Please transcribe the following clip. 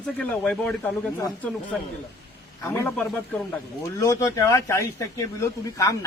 केलं, वैभववाडी तालुक्याचं आमचं नुकसान केलं, आम्हाला बर्बाद करून टाकलं. बोललो होतो तेव्हा 40% बिलो तुम्ही काम.